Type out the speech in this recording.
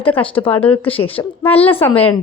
കഷ്ടപ്പാടുകൾക്ക് ശേഷം നല്ല സമയമുണ്ട്.